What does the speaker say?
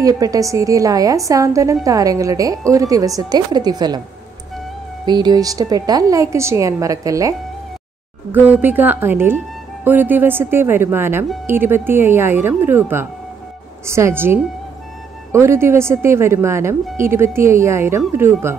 പ്രിയപ്പെട്ട സീരിയലായ സാന്ത്വനം താരങ്ങളുടെ ഒരു ദിവസത്തെ പ്രതിഫലം. വീഡിയോ ഇഷ്ടപ്പെട്ടാൽ ലൈക്ക് ചെയ്യാൻ മറക്കല്ലേ. ഗോപിക അനിൽ ഒരു ദിവസത്തെ വരുമാനം 25,000 രൂപ. സജിൻ ഒരു ദിവസത്തെ വരുമാനം 25,000 രൂപ.